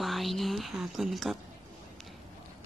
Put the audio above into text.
นะหาก่อนนะครับ